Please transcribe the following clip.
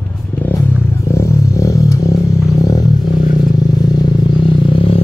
(no speech)